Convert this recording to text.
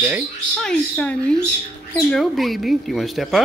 Hi, Sonny. Hello, baby. Do you want to step up?